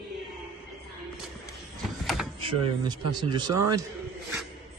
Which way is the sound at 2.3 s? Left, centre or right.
Centre.